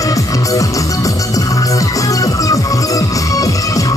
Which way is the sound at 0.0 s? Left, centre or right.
Left.